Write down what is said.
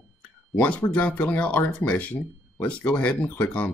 Once we're done filling out our information, let's go ahead and click on